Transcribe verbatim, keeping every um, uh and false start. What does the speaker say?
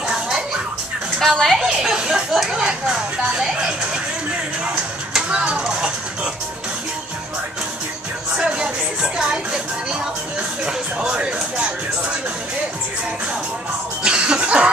Ballet. Ballet. Look at that girl. Ballet. Wow. So yeah, does this guy get money off of this? Because I'm sure he's got receiving the hits. Is that how it works?